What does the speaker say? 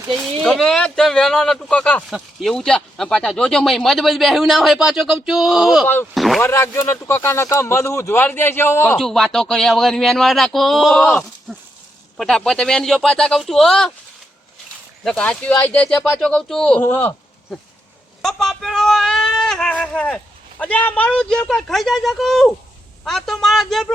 ગમે તેમ વેનો નટુ કાકા. એવું છે? અને પાછા જોજો, મય મધ બધ બેહ્યું ના હોય પાછો, કઉ છું. વર રાખજો નટુ કાકા, નકા મધ હું જવાડ દે છે હવે. કઉ છું, વાતો કર્યા વગર વેનવા રાખો. ફટાફટ વેનજો પાછા, કઉ છું હો. નકર આચી આવી જાય છે પાછો, કઉ છું. ઓહો. પાપેડો એ હે હે હે. અલ્યા, મારું જે કોઈ ખાઈ જાય છે કહું. આ તો મારા જે.